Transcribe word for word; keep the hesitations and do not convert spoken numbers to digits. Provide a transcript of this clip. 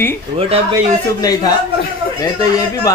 वो टाइम पे यूसुफ नहीं था, नहीं तो ये भी।